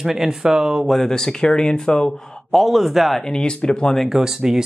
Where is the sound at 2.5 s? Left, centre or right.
Centre.